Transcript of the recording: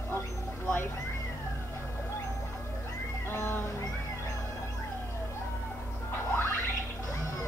Life.